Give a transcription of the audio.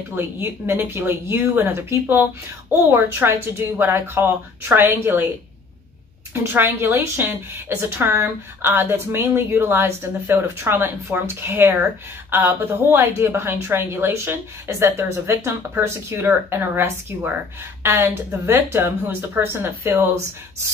Manipulate you and other people, or try to do what I call triangulate. And triangulation is a term that's mainly utilized in the field of trauma-informed care. But the whole idea behind triangulation is that there's a victim, a persecutor, and a rescuer. And the victim, who is the person that feels